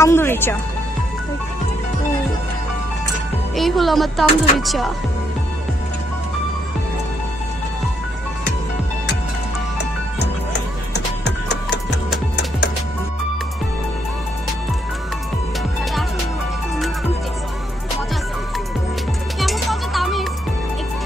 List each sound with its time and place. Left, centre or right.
0.0 s speech: centre
3.5 s speech: centre
10.9 s music: left
19.4 s music: centre